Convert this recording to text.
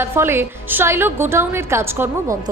ফলে সাইলো গোডাউনের কাজকর্ম বন্ধ।